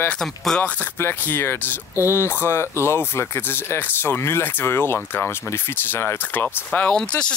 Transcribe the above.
Echt een prachtig plekje hier. Het is ongelooflijk. Het is echt zo. Nu lijkt het wel heel lang trouwens, maar die fietsen zijn uitgeklapt. Maar ondertussen